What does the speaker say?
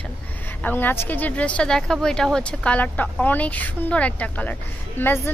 এবং আজকে যে ড্রেসটা দেখাবো এটা হচ্ছে কালারটা অনেক সুন্দর একটা কালার।